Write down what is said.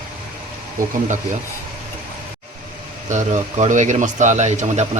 कोकम टाकूया. तर कड वगैरे मस्त आला आहे. याच्यामध्ये आपण.